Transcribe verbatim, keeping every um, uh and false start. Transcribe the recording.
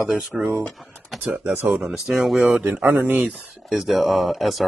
Other screw to, that's holding on the steering wheel. Then underneath is the uh, S R.